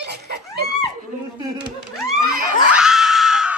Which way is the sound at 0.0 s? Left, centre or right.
Right.